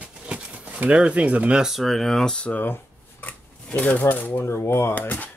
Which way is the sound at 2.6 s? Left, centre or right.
Left.